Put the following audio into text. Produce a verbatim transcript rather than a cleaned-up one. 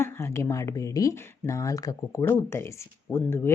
ಹಾಗೆ ಮಾಡಬೇಡಿ, ನಾಲ್ಕಕ್ಕೂ ಕೂಡ ಉತ್ತರಿಸಿ. ಒಂದು ವೇಳೆ.